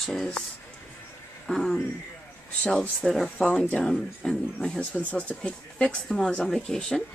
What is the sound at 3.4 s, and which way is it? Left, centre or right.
Speech, left.